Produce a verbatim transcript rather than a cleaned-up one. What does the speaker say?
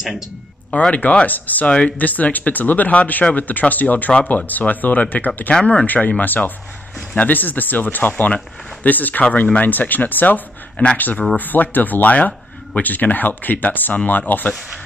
Tent. Alrighty guys, so this next bit's a little bit hard to show with the trusty old tripod, so I thought I'd pick up the camera and show you myself. Now this is the silver top on it. This is covering the main section itself and acts as a reflective layer, which is gonna help keep that sunlight off it.